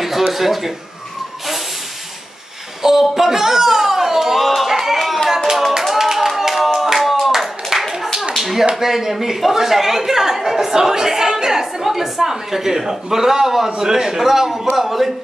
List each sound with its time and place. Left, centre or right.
0.3 s a woman's voice: centre
2.8 s a sound: centre
5.7 s clapping: centre
8.4 s tap: centre
8.7 s a woman's voice: centre